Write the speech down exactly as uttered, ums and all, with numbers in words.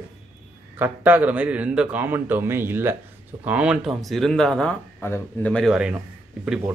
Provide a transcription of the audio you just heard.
Cut ஆகிற மாதிரி எந்த காமன் டேர்மே இல்லை. So common terms இருந்தால் தான் அதை இந்த மாதிரி வரையணும், இப்படி போடணும்.